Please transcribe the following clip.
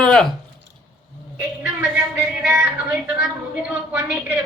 એકદમ મજામાં કરી રહ્યા. અમે તમારું મૂવી જોવા ફોન નહીં કર્યો.